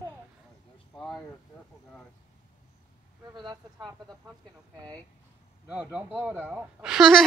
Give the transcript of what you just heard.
All right, there's fire. Careful, guys. River, that's the top of the pumpkin, okay? No, don't blow it out.